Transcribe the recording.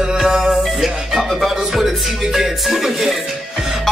Love. Yeah. Popping bottles with a team again, team again.